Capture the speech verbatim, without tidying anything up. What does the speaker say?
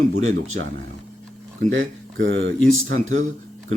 물에 녹지 않아요. 근데 그 인스턴트.